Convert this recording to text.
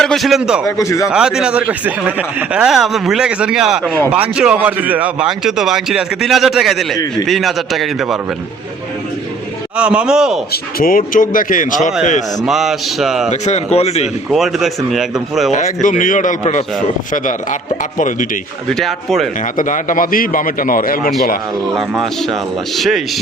কইছিলেন তো? কইছি, জান। হ্যাঁ, 3000 কইছেন। হ্যাঁ, আপনি ভুলে গেছেন গা। বাংচুর অফার দিতে, বাংচুর তো বাংচুর আজকে 3000 টাকায় দিলে। জি। 3000 টাকা নিতে পারবেন। হ্যাঁ, মামু। ঠোঁট চোখ দেখেন, শর্ট ফেস। মাশাআল্লাহ। দেখছেন quality? Quality দেখছেন নি? একদম পুরো অস্থির। একদম new adult feather, আট আট পরে দুইটাই। দুইটাই আট পরের। হ্যাঁ, হাতে ডানেরটা মাদি, বামেরটা নর, অ্যালমন্ড গলা। মাশাআল্লাহ, মাশাআল্লাহ, সেই।